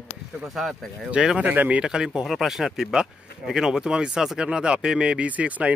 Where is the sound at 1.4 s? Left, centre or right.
Right.